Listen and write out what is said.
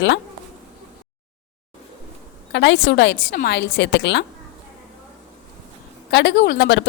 கடாய் சூடாயிடுச்சு, நம்ம ஆயில் சேர்த்துக்கலாம். கடுகு உளுந்தம்பருப்பு.